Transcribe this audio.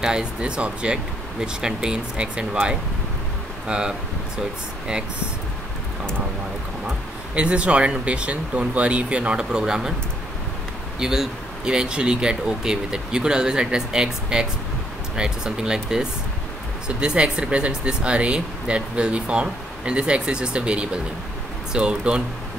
Is this object which contains x and y. So it's x comma y comma. It is a shorthand notation. Don't worry if you're not a programmer. You will eventually get okay with it. You could always write it as x x, right? So something like this. So this x represents this array that will be formed, and this x is just a variable name. So don't